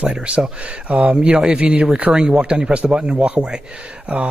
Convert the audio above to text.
Later. So, if you need a recurring, you walk down, you press the button and walk away.